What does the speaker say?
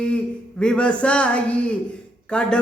விவசாயி.